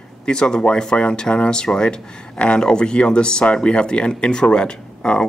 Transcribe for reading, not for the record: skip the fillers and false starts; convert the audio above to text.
These are the Wi-Fi antennas, right? And over here on this side we have the infrared.